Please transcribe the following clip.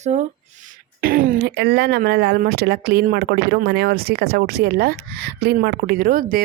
So ಎಲ್ಲ ನಮ್ಮ ಮನೇಲಿ ಆಲ್ಮೋಸ್ಟ್ ಎಲ್ಲ ಕ್ಲೀನ್ ಮಾಡ್ಕೊಂಡಿದ್ರು. ಮನೆ ಒರೆಸಿ, ಕಸ ಗುಡಿಸಿ ಎಲ್ಲ ಕ್ಲೀನ್ ಮಾಡಿಕೊಟ್ಟಿದ್ರು.